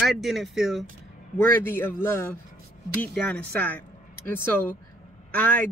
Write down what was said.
I didn't feel worthy of love deep down inside. And so I